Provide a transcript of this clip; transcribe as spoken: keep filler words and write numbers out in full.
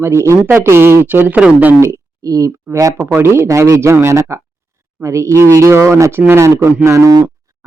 మరి ఇంతటి చరిత్ర ఉందండి ఈ వేప పొడి నైవేద్యం వెనక. మరి ఈ వీడియో నచ్చిందని అనుకుంటున్నాను.